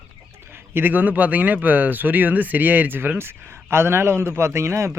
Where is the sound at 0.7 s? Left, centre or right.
Right.